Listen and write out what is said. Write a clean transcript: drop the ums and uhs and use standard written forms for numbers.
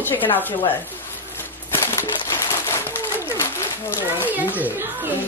Chicken out your way. Hold on. Eat it.